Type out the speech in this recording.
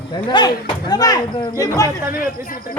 ஏய், இந்த பார், நீ தமிழ்ல பேசிக்கிட்டு.